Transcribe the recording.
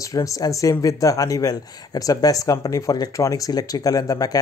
Students, and same with the Honeywell. It's the best company for electronics, electrical and the mechanical.